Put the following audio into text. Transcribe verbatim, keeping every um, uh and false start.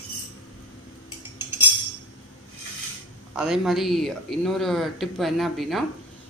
அதே மாதிரி இன்னொரு டிப் என்ன அப்படின்னா,